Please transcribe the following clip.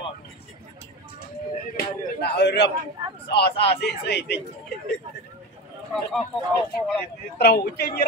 ដាក់ឲ្យរឹបស្អស្អាស្អីស្អីតិចត្រូវចេញ។